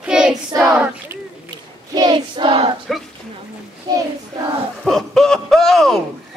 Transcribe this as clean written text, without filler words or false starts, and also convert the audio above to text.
Kickstart! Kickstart! Kickstart! Ho, ho, ho!